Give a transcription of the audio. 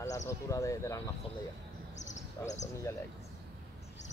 La rotura del armazón de hierro. ¿Vale? Atornillarle ahí.